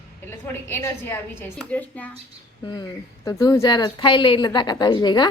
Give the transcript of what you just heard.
એટલે થોડીક એનર્જી આવી જાય. શ્રી કૃષ્ણ. તો તું જરા ખાઈ લે એટલે તાકાત આવી જાય.